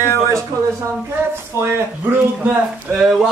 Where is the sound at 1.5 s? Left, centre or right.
Left.